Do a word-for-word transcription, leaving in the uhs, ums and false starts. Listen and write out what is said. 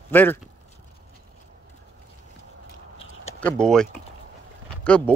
Vader. Good boy. Good boy.